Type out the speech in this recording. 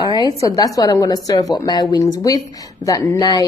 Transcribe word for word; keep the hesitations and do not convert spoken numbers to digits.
All right, so that's what I'm gonna serve up my wings with, that nice.